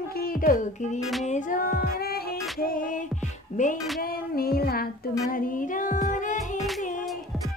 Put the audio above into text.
की टोकरी में सो रहे थे, बैंगन ने लात मारी रो रहे थे।